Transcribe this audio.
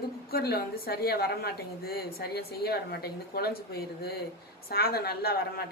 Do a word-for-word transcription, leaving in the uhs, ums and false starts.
குக்கரில் வந்து சரியாக வரமாட்டேங்குது, சரியாக செய்ய வர மாட்டேங்குது, குழஞ்சு போயிடுது, சாதம் நல்லா வரமாட்டேங்குது.